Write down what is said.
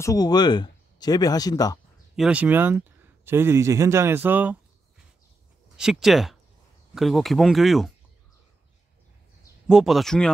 수국을 재배하신다 이러시면 저희들이 이제 현장에서 식재 그리고 기본교육, 무엇보다 중요한